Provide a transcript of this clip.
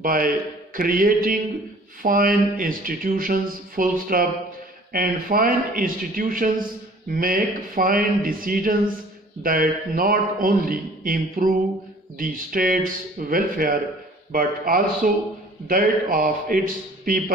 By creating fine institutions, full stop. And fine institutions make fine decisions that not only improve the state's welfare but also that of its people.